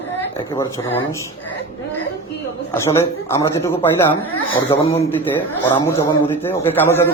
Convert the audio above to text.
একেবারে ছোট মানুষ। আসলে আমরা যেটুকু পাইলাম ওর জবানবন্দিতে, ওর আম্মুর জবানবন্দিতে, ওকে কালো জাদু।